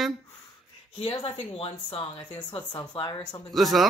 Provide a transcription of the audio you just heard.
He has, I think, one song. I think it's called Sunflower or something. Listen, I